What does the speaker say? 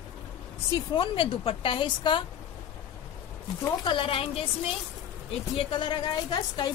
Chiffon में दुपट्टा है इसका। दो कलर आएंगे इसमें, एक ये कलर आएगा स्काई।